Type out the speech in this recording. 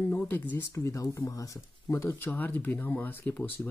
Not exist without mass, मतलब charge बिना मास के पॉसिबल।